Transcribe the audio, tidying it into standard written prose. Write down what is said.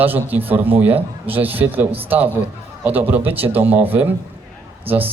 Zarząd informuje, że w świetle ustawy o dobrobycie domowym.